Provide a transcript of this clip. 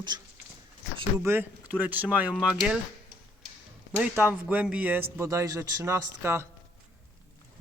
Śruby, które trzymają magiel. No i tam w głębi jest bodajże trzynastka.